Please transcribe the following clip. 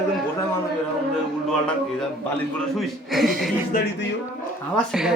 একদম বসা মানুষ এরকম যে উল্টো পাল্টা বালিশ করে শুইস, দাঁড়িয়ে তুইও। আমার।